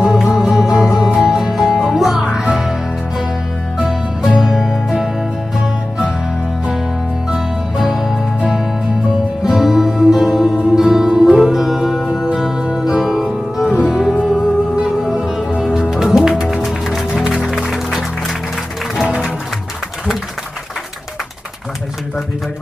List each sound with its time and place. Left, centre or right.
0.0 s music: centre
3.7 s music: centre
4.4 s music: centre
7.2 s music: centre
9.4 s music: centre
15.1 s music: centre
17.1 s music: centre
19.0 s music: centre